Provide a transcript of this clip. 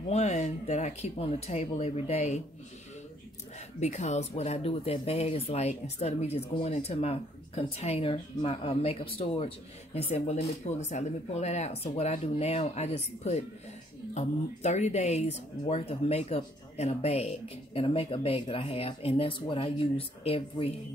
One that I keep on the table every day, because what I do with that bag is, like, instead of me just going into my container, my makeup storage, and saying, well, let me pull this out, let me pull that out. So what I do now, I just put 30 days worth of makeup in a bag, in a makeup bag that I have, and that's what I use every